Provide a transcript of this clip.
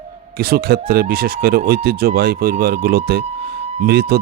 কিছু ক্ষেত্রে, বিশেষ করে ঐতিহ্যবাহী পরিবারগুলোতে, মৃত।